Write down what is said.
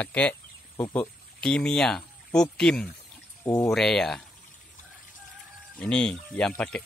Pakai pupuk kimia Pukim urea. Ini yang pakai